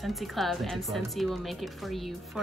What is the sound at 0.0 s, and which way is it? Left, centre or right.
Speech, centre.